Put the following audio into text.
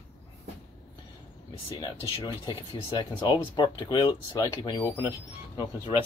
Let me see now, this should only take a few seconds. Always burp the grill slightly when you open it and open the rest.